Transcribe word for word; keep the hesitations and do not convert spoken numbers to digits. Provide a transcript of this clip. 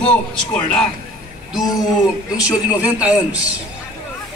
Vou discordar do, de um senhor de noventa anos.